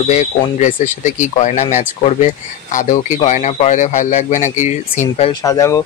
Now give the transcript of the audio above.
কোন ড্রেসের সাথে কি গয়না ম্যাচ করবে, আদৌ কি গয়না পরালে ভালো লাগবে নাকি সিম্পল সাজাবো।